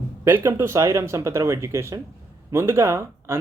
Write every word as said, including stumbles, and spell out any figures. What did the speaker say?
Welcome to Sairam Sampathrao Education. ముందుగా.